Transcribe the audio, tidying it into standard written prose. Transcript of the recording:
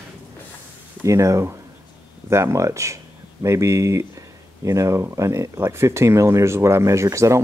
you know, that much. Maybe, you know, like 15 millimeters is what I measure, because I don't